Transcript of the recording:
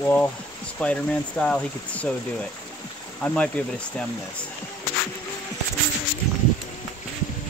Wall, Spider-Man style, he could so do it. I might be able to stem this.